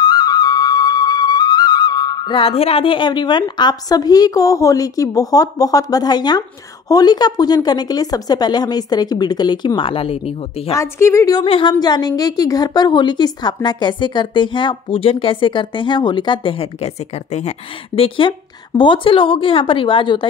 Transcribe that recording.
Radhe Radhe everyone, आप सभी को होली की बहुत बहुत बधाइयाँ। होली का पूजन करने के लिए सबसे पहले हमें इस तरह की बिड़कले की माला लेनी होती है। आज की वीडियो में हम जानेंगे कि घर पर होली की स्थापना कैसे करते हैं, पूजन कैसे करते हैं, होलिका दहन कैसे करते हैं। देखिए, बहुत से लोगों के यहाँ पर रिवाज होता है।